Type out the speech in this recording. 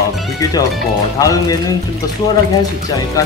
비교적 뭐 다음에는 좀 더 수월하게 할 수 있지 않을까.